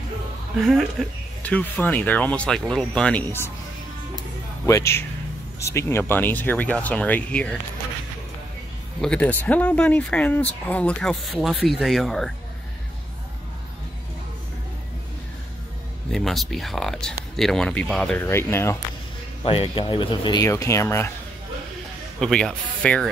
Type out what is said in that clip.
Too funny. They're almost like little bunnies. Which, speaking of bunnies, here we got some right here. Look at this. Hello, bunny friends. Oh, look how fluffy they are. They must be hot. They don't want to be bothered right now by a guy with a video camera. Look, we got ferrets.